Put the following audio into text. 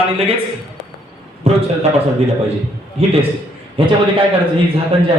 आणि लगेच प्रयोगशाळेत तपासायला दिलं पाहिजे. ही टेस्ट. ह्याच्यामध्ये काय करायचं, ही झाकण जे आहे.